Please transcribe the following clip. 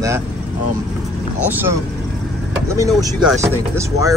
That. Also, let me know what you guys think. This wire